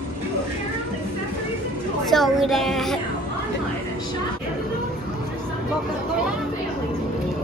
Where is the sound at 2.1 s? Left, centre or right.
Centre.